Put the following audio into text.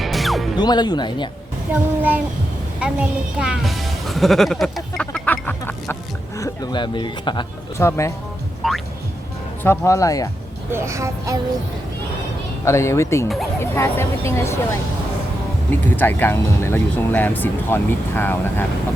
รู้ไหมเราอยู่ไหนเนี่ย โรงแรมอเมริกา โรงแรมอเมริกา ชอบไหม ชอบเพราะอะไรอ่ะ It has everything. อะไร everything It has everything that you like. นี่คือใจกลางเมืองเลย เราอยู่โรงแรมสินธรมิตรทาวน์นะครับ